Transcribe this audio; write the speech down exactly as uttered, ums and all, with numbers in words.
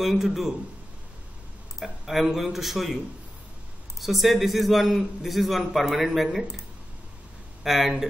Going to do, I am going to show you. So say this is one this is one permanent magnet and.